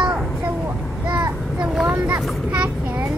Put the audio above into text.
The one that's pecking.